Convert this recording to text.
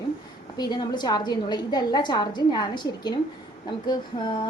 അപ്പോൾ ഇത് നമ്മൾ ചാർജ് ചെയ്യുന്നുള്ളൂ. ഇതല്ല ചാർജ്. ഞാൻ ശരിക്കും നമുക്ക്